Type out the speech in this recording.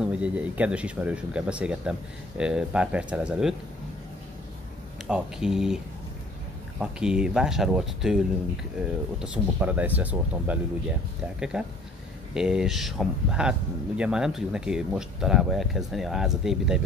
Hogy egy kedves ismerősünkkel beszélgettem pár perccel ezelőtt, aki vásárolt tőlünk ott a Sumba Paradise Resorton belül ugye telkeket, és hát ugye már nem tudjuk neki mostanában elkezdeni a házat építeni.